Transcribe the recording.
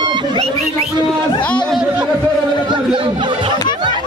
Carolina Paz, y es de 3 horas de la tarde.